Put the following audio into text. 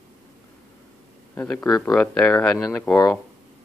There's a grouper up there hiding in the coral.